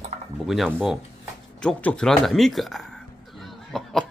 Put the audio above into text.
뭐 그냥 뭐 쪽쪽 들어간다 아닙니까?